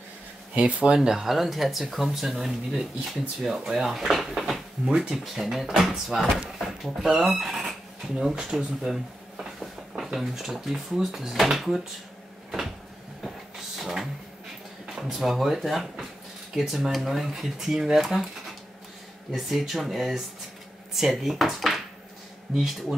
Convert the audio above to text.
Hey Freunde, hallo und herzlich willkommen zu einem neuen Video. Ich bin's wieder, euer Multiplanet. Und zwar, hoppala, ich bin angestoßen beim Stativfuß, das ist nicht gut. So. Und zwar heute geht es um meinen neuen Kretinwärter. Ihr seht schon, er ist zerlegt, nicht ohne.